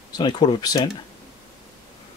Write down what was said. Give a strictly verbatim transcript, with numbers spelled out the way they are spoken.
It's only a quarter of a percent.